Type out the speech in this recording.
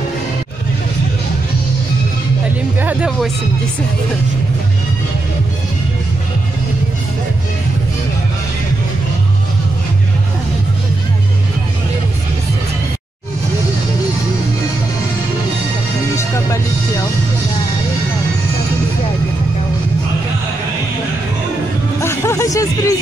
Олимпиада 80. Мишка полетел. Сейчас.